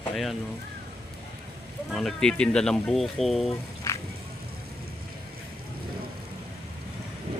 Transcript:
Ayan oh. Mga nagtitinda ng buko.